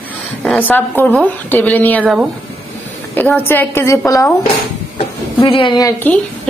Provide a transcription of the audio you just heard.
Serve করব, টেবিলে নিয়ে যাব। এখানে হচ্ছে 1 কেজি পোলাও বিরিয়ানি আর কি।